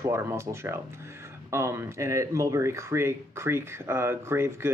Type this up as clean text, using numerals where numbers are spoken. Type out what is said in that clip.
Freshwater mussel shell. And at Mulberry Creek, grave goods.